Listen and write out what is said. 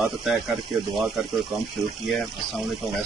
तय करके, दुआ करके और काम शुरू किया है। अस्सलाम वालेकुम।